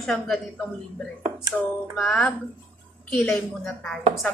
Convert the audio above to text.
Siyang ganitong libre. So, magkilay muna tayo.